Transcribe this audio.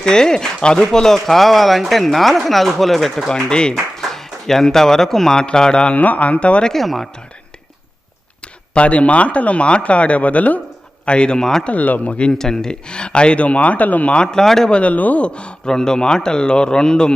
అయితే అదుపులో కావాలంటే నాలుకను అదుపులో పెట్టుకోండి. ఎంతవరకు మాట్లాడాలనో అంతవరకే మాట్లాడండి. 10 మాటలు మాట్లాడే బదులు 5 మాటల్లో ముగించండి. 5 మాటలు మాట్లాడే బదులు 2 మాటల్లో 2.